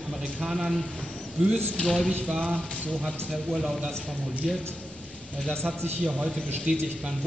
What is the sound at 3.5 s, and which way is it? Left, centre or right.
Speech, centre.